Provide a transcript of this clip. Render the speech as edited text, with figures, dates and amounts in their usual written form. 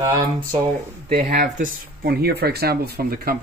So they have this one here, for example, from the company.